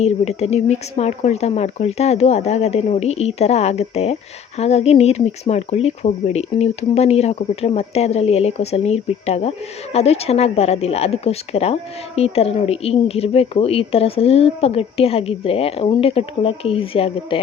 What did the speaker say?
ನೀರು ಬಿಡುತ್ತೆ. ನೀವು ಮಿಕ್ಸ್ ಮಾಡ್ಕೊಳ್ತಾ ಮಾಡ್ಕೊಳ್ತಾ ಅದು ಅದಾಗದೇ ನೋಡಿ ಈ ಥರ ಆಗುತ್ತೆ. ಹಾಗಾಗಿ ನೀರು ಮಿಕ್ಸ್ ಮಾಡ್ಕೊಳ್ಳಿಕ್ಕೆ ಹೋಗಬೇಡಿ. ನೀವು ತುಂಬ ನೀರು ಹಾಕಿಬಿಟ್ರೆ ಮತ್ತೆ ಅದರಲ್ಲಿ ಎಲೆಕೋಸಲ್ಲಿ ನೀರು ಬಿಟ್ಟಾಗ ಅದು ಚೆನ್ನಾಗಿ ಬರೋದಿಲ್ಲ. ಅದಕ್ಕೋಸ್ಕರ ಈ ಥರ ನೋಡಿ ಹಿಂಗಿರಬೇಕು. ಈ ಥರ ಸ್ವಲ್ಪ ಗಟ್ಟಿ ಆಗಿದ್ದರೆ ಉಂಡೆ ಕಟ್ಕೊಳ್ಳೋಕ್ಕೆ ಈಸಿ ಆಗುತ್ತೆ.